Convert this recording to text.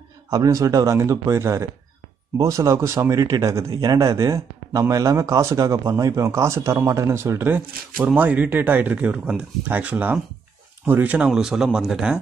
அப்படின்னு சொல்லிட்டு அவர் அங்கேருந்து போயிடுறாரு. போசலாவுக்கு செம்ம இரிட்டேட் ஆகுது. என்னடா இது, நம்ம எல்லாமே காசுக்காக பண்ணோம், இப்போ இவன் காசு தரமாட்டேன்னு சொல்லிட்டு ஒரு மாதிரி இரிட்டேட் ஆகிட்டு இருக்கு இவருக்கு வந்து. ஆக்சுவலாக ஒரு விஷயம் நான் உங்களுக்கு சொல்ல மறந்துட்டேன்.